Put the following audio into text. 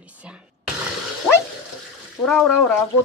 Ой! Ура, ура, ура! Вот.